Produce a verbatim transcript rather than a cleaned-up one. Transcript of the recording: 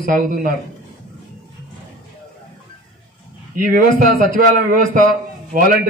సాగుతున్నారు. ఈ వ్యవస్థ, సచివాలయం వ్యవస్థ, వాలంటీర్.